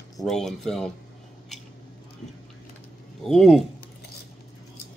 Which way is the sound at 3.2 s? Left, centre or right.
Centre.